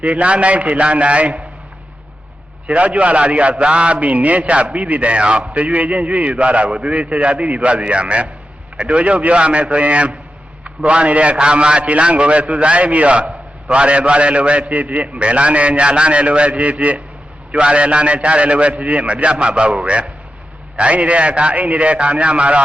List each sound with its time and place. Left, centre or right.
0.0 s a man's voice: right
2.6 s a man's voice: right